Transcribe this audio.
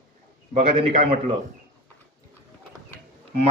बघा त्यांनी काय म्हटलं.